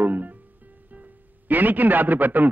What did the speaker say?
തോന്നുന്നു. എനിക്കും രാത്രി പെട്ടെന്ന്.